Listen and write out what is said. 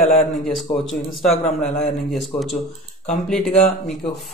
ఎలా ఎర్నింగ్ చేసుకోవచ్చు, ఇన్స్టాగ్రామ్లో ఎలా ఎర్నింగ్ చేసుకోవచ్చు, కంప్లీట్గా మీకు.